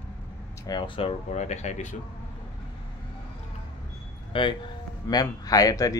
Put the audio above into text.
এয়া ওচৰৰ পৰা দেখাই দিছোঁ। এই মেম, হাই এটা দি।